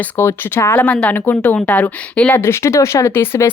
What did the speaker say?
చేసుకోవచ్చు. చాలా మంది అనుకుంటూ ఉంటారు ఇలా దృష్టి దోషాలు తీసివేసుకోవచ్చు.